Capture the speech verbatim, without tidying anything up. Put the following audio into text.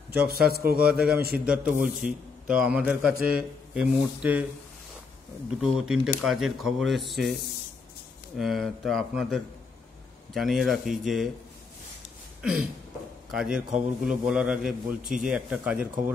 Job search Kolkata থেকে আমি সিদ্ধার্থ বলছি। তো আমাদের কাছে এই মুহূর্তে দুটো তিনটে কাজের খবর এসছে। তা আপনাদের জানিয়ে রাখি যে কাজের খবরগুলো বলার আগে বলছি যে একটা কাজের খবর।